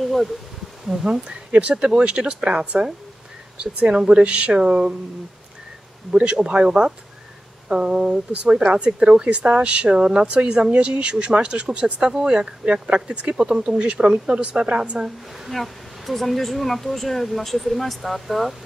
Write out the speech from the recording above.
Dohledu. Je před tebou ještě dost práce. Přeci jenom budeš obhajovat tu svoji práci, kterou chystáš. Na co ji zaměříš? Už máš trošku představu, jak prakticky potom to můžeš promítnout do své práce? Já to zaměřuju na to, že naše firma je startup.